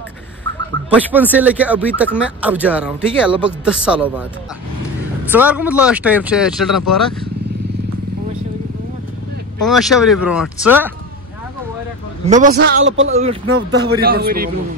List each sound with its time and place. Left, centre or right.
0.8 s speech: centre
5.3 s speech: centre
9.6 s speech: centre
12.3 s a man's voice: right
13.1 s a man's voice: centre
13.9 s a man's voice: right